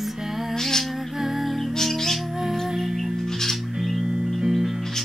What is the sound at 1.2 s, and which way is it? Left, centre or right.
Music, centre.